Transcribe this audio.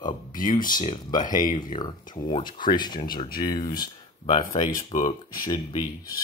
Abusive behavior towards Christians or Jews by Facebook should be